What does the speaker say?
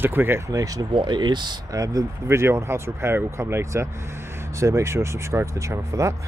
A quick explanation of what it is. The video on how to repair it will come later, so make sure to subscribe to the channel for that.